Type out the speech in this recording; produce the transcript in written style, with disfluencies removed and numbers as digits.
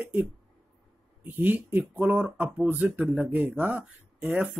ही equal और opposite लगेगा। F.